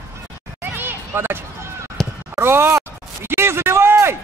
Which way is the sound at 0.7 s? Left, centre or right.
Right.